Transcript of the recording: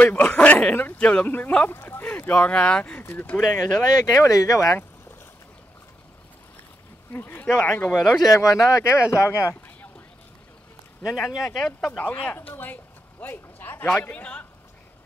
Bữa này nó chưa lụm miếng móc. Còn cụ đen này sẽ lấy kéo đi các bạn. Các bạn cùng đón xem coi nó kéo ra sao nha. Nhanh nhanh nha, kéo tốc độ nha. Rồi.